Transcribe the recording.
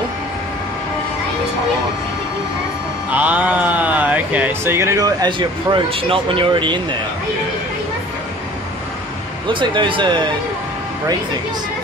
Ah, okay. So you're going to do it as you approach, not when you're already in there. Looks like those are brake things.